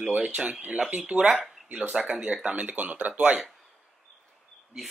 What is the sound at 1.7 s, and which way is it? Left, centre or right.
Speech, right.